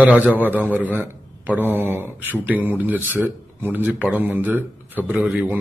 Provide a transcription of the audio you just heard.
ராஜாவா தான் வருவேன். படம் ஷூட்டிங் முடிஞ்சிருச்சு. முடிஞ்சு படம் வந்து பிப்ரவரி 1.